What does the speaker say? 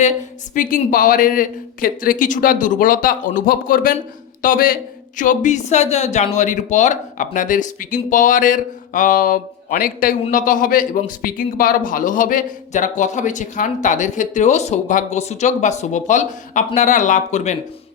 Speaking পাওয়ারের ক্ষেত্রে কিছুটা দুর্বলতা অনুভব করবেন। তবে 24 জানুয়ারির পর আপনাদের স্পিকিং পাওয়ারের অনেকটাই উন্নত হবে এবং স্পিকিং পাওয়ার ভালো হবে। যারা কথা বেছে খান তাদের ক্ষেত্রেও সৌভাগ্যসূচক বা শুভফল আপনারা লাভ করবেন।